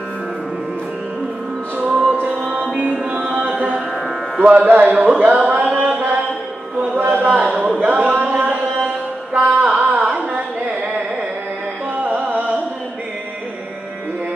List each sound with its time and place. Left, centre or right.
1.9 s music: right
4.5 s a sound: right
7.3 s a man's voice: right
8.1 s a sound: right
9.3 s music: right
9.8 s carnatic music: right
12.0 s music: right